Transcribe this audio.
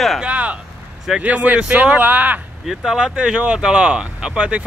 Esse aqui é o Muriçoca. E tá lá TJ lá, ó. Rapaz, tem que